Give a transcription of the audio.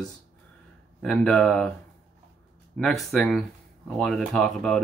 And next thing I wanted to talk about.